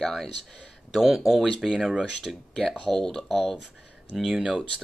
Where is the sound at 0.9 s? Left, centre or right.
Centre.